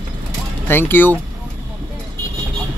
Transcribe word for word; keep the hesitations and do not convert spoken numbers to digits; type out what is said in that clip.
Thank you.